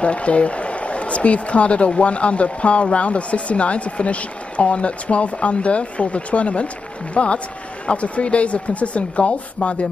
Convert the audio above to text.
Birkdale. Spieth carded a 1 under par round of 69 to finish on 12 under for the tournament, but after 3 days of consistent golf by the